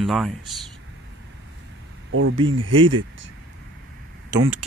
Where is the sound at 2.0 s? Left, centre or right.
Right.